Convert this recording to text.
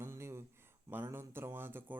మనల్ని మరణం తర్వాత కూడా.